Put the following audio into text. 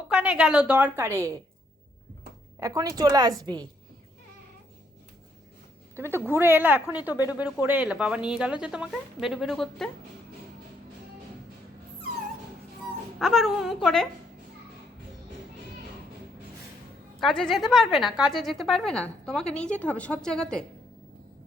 দোকানে গেল দরকারে, এখনই চলে আসবি। তুমি তো ঘুরে এলে, এখনই তো বেরু বেরু করে এলে। বাবা নিয়ে গেল যে তোমাকে বেরু বেরু করতে। আবার উ উ করে। কাজে যেতে পারবে না, কাজে যেতে পারবে না, তোমাকে নিয়ে যেতে হবে সব জায়গাতে।